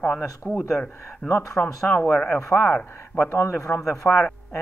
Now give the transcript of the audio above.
On a scooter, not from somewhere afar, but only from the far.